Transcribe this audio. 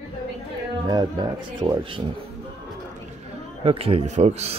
Mad Max collection. Okay, folks.